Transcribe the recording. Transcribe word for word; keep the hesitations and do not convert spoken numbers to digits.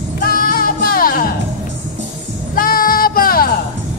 Lava! Lava!